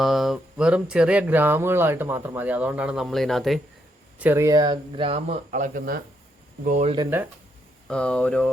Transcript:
വെറും ചെറിയ ഗ്രാമുകളായിട്ട് മാത്രം മതി. അതുകൊണ്ടാണ് നമ്മൾ ഇതിനകത്ത് ചെറിയ ഗ്രാം അളക്കുന്ന ഗോൾഡിന്റെ ഒരു